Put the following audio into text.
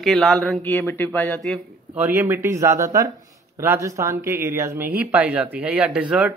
के लाल रंग की ये मिट्टी पाई जाती है और ये मिट्टी ज्यादातर राजस्थान के एरियाज में ही पाई जाती है या डिजर्ट।